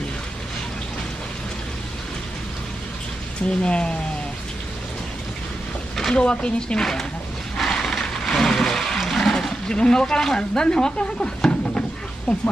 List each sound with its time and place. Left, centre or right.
3.4 s speech: centre
5.9 s speech: centre
6.8 s speech: centre
7.5 s a sound: centre
9.0 s speech: centre